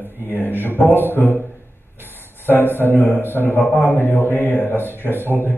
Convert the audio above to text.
Et je pense que ça ne va pas améliorer la situation.